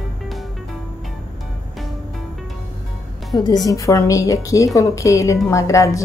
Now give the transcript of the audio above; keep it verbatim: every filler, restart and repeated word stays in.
Eu desenformei aqui, coloquei ele numa grade.